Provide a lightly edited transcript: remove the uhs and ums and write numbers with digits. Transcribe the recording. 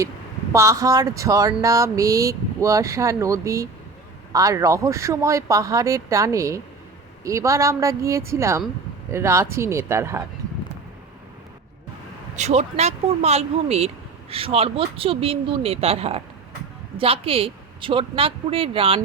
পাহাড়, ঝর্ণা, মেঘ, কুয়াশা, নদী আর রহস্যময় পাহাড়ের টানে এবার আমরা গিয়েছিলাম রাঁচি নেতারহাট। ছোটনাগপুর মালভূমির সর্বোচ্চ বিন্দু নেতারহাট, যাকে ছোটনাগপুরের রানী।